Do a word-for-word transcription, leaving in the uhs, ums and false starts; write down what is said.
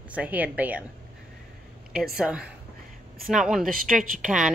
It's a headband. It's a, it's not one of the stretchy kind.